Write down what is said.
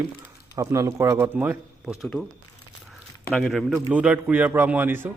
আপোনালোকৰ আগত মই বস্তুটো দাঙি ধৰিম। এইটো blue dirt courier পৰা মই আনিছোঁ।